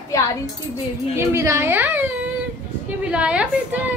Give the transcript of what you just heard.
प्यारी सी बेबी। ये मिराया है, ये मिराया बेटा है।